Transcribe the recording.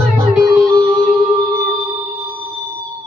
(no speech)